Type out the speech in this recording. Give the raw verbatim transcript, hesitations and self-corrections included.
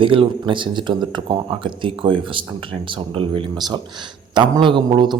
விதைகள் விற்பனை செஞ்சுட்டு வந்துட்ருக்கோம். அகத்தி, கோஎஃப்எஸ் டுவெண்ட்டி நைன், சவுண்டல், வேலி மசால் தமிழகம் முழுவதும்.